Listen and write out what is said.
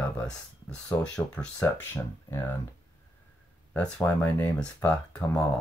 Of us, the social perception, and that's why my name is Fahkamal.